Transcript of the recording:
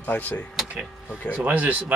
I see. Okay. Okay. So once